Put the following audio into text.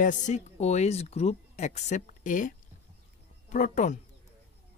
Basic OH group accept a proton.